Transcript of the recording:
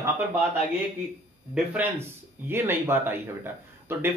यहां पर बात आ गई है कि डिफरेंस, ये नई बात आई है बेटा। तो।